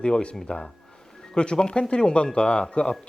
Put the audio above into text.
되어 있습니다. 그리고 주방 팬트리 공간과 그 앞